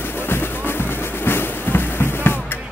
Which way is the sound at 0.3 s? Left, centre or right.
Left.